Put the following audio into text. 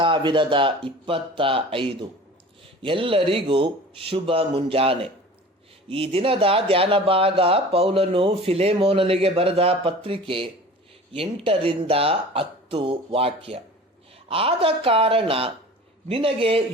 2025. ಎಲ್ಲರಿಗೂ ಶುಭ ಮುಂಜಾನೆ. ಈ ದಿನದ ಧ್ಯಾನ ಭಾಗ ಪೌಲನು ಫಿಲೆಮೋನನಿಗೆ ಬರೆದ ಪತ್ರಿಕೆ 8ರಿಂದ 10 ವಾಕ್ಯ. ಆದ ಕಾರಣ ನಿನಗೆ.